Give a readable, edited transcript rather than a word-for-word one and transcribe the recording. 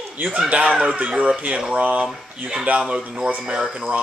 You can download the European ROM, you can download the North American ROM.